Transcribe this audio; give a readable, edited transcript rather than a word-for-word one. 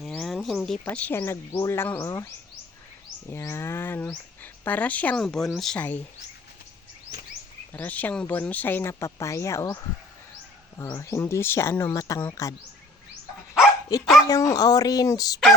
Yan, hindi pa siya naggulang, oh. Yan. Para siyang bonsai. Para siyang bonsai na papaya, oh. Oh, hindi siya ano matangkad. Ito yung orange.